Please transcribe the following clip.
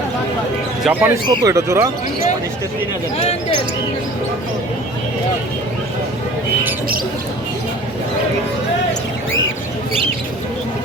Japanese কত এটা জোড়া? 3000।